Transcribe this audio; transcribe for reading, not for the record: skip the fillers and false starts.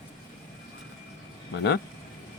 Mana.